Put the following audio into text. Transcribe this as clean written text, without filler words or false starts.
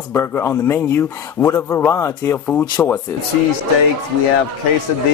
Burger on the menu with a variety of food choices. Cheesesteaks, we have quesadillas.